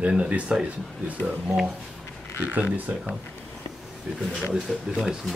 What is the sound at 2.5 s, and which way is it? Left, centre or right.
Speech, right.